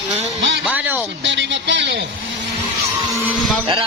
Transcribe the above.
Manong. Sundani Mapalo. Tara.